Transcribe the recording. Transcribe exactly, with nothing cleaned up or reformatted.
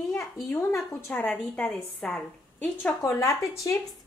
Y una cucharadita de sal. Y chocolate chips.